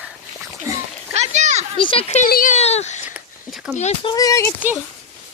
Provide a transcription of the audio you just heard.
가자! 미션 클리어. 잠깐만. 이걸 쏘야겠지?